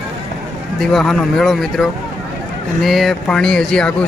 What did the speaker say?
દિવાહાનો મેળો મિત્રો, અને પાણી હજી આગું.